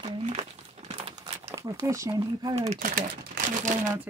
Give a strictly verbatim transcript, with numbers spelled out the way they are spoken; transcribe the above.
We're fishing. He probably already took it.